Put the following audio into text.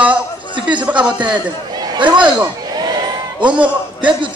Sigisi mpaka Botende. Tari boigo? Omo deputy.